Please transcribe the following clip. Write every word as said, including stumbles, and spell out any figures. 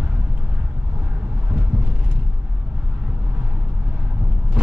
(no speech)